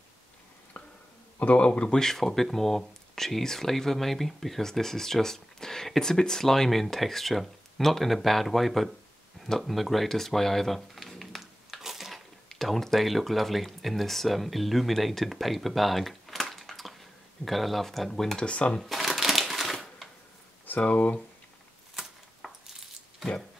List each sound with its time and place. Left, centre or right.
1.4 s speech: left
1.7 s speech: centre
9.4 s a sound: centre
12.4 s speech: centre
18.4 s speech: left
18.9 s crushing: centre
20.8 s speech: left
21.9 s a sound: centre